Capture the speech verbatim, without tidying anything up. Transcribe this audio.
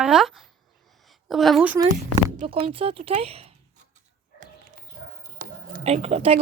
Dobra, włóżmy do końca tutaj. Ej, tego.